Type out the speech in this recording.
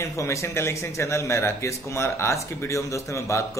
Information collection channel, मैं राकेश कुमार। आज की वीडियो में दोस्तों मैं बात